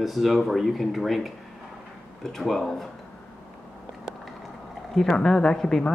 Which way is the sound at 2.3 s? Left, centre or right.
Centre.